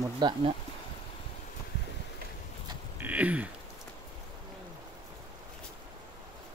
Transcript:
Một đoạn nữa.